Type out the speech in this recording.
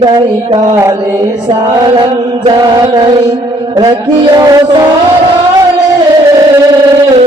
কালে সালাম জানাই, রাখিও স্মরণে।